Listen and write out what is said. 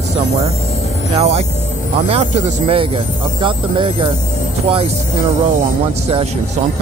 Somewhere. Now I'm after this Mega. I've got the Mega twice in a row on one session, so I'm